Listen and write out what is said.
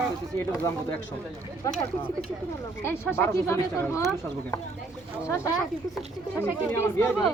এটার দাম কত? 100। এই শশা কিভাবে করবো? শশা কি পিস করবো?